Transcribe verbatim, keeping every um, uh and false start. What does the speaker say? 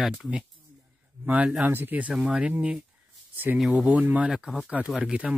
Yaaddume maal dhaamsi keessan maalinni isin WBOn maal akka fakkaatu argitan?